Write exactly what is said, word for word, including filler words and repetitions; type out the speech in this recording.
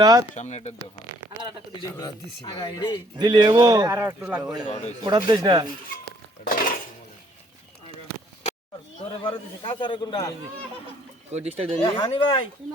সামনেটা দেখো। দিলি এবো ওটার দিস না। তোরে বারো দিছে কাউসারে কোনটা? হানি ভাই।